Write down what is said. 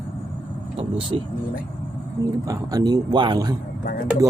ลองดูสิ มีไหม มีหรือเปล่า อันนี้ว่าง บางอันก็